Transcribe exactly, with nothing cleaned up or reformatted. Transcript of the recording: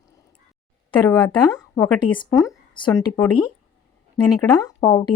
తరువాత ఒక tea spoon శొంఠి పొడి, నేను ఇక్కడ పావు టీ.